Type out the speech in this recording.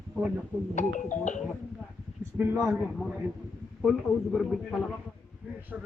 ওয়া লাম ইয়াকুল লাহু কুফুয়ান আহাদ। বিসমিল্লাহির রহমানির রহিম। কুল আউযু বিরাব্বিল ফালাক। মিন শাররি।